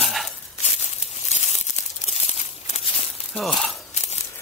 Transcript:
Oh.